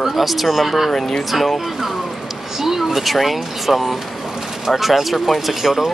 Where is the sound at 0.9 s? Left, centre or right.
Centre.